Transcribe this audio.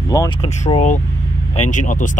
Launch control, engine auto start.